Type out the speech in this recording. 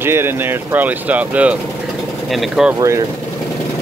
Jet in there is probably stopped up in the carburetor.